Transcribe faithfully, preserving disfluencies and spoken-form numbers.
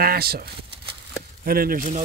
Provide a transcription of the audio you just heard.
Massive. And then there's another.